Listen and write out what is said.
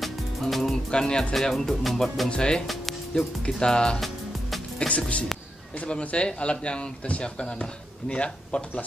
Mengurungkan niat saya untuk membuat bonsai. Yuk kita eksekusi. Ya sahabat bonsai, alat yang kita siapkan adalah ini ya, pot plastik.